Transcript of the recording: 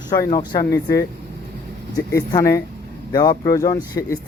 নকশার নিচে যে স্থানে দেওয়া প্রয়োজন সে।